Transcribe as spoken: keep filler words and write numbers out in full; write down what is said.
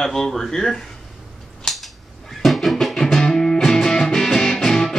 Have over here.